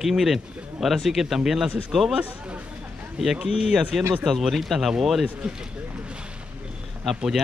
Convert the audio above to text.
Aquí miren, ahora sí que también las escobas. Y aquí haciendo estas bonitas labores, apoyando.